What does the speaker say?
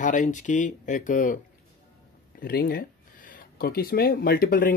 18 inch की एक ring है, क्योंकि इसमें मल्टीपल रिंग।